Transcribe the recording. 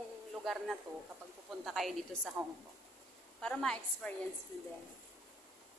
Lugar na to kapag pupunta kayo dito sa Hong Kong para ma-experience nyo din.